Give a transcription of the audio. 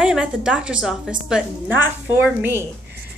I am at the doctor's office, but not for me.